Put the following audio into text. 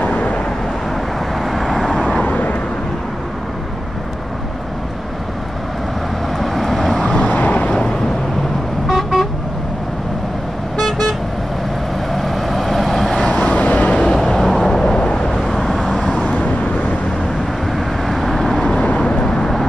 (no speech)